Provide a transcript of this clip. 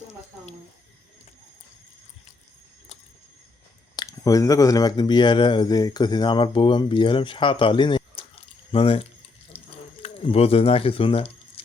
ওই দিন তো করছিলাম একদিন বিয়ে হলে, ওই যে করছি না, আমার বউ আমি বিয়ে হলাম সাঁতালি নেই, মানে বোঝে না কিছু না।